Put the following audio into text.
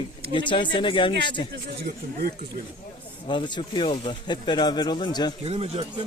Geçen sene gelmişti. Kızı götürdüm, büyük kız benim. Vallahi çok iyi oldu. Hep beraber olunca. Gelemeyecektim.